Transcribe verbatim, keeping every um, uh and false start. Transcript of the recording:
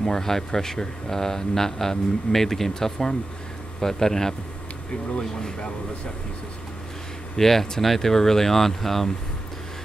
More high pressure, uh, not uh, made the game tough for them, but that didn't happen. They really won the battle of the set pieces. Yeah, tonight they were really on. Um,